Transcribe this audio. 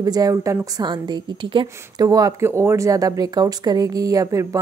बजाय उल्टा नुकसान देगी, ठीक है। तो वो आपके और ज़्यादा ब्रेकआउट्स करेगी या फिर।